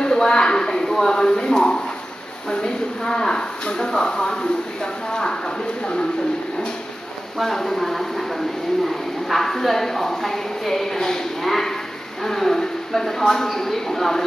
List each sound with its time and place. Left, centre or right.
0.0 s a sound: centre
0.9 s speech: centre
7.3 s speech: centre